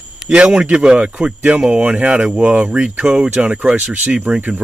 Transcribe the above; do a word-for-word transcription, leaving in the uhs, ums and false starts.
Yeah, I want to give a quick demo on how to uh, read codes on a Chrysler Sebring convertible.